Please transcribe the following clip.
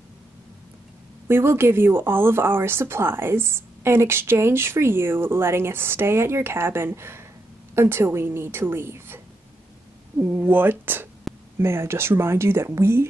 We will give you all of our supplies in exchange for you letting us stay at your cabin until we need to leave. What? May I just remind you that we